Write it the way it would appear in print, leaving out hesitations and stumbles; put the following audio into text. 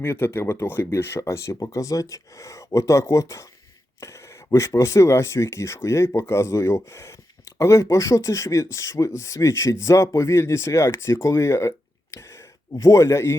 Розумієте, треба трохи більше Асі показати. Отак от. Ви ж просили Асю і кішку, я й показую. Але про що це свідчить? За повільність реакції, коли воля і